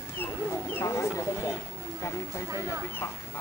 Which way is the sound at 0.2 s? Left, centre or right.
Left.